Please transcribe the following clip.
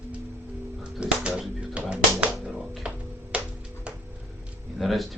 А хтось каже 1,5 мільярди років. І нарешті.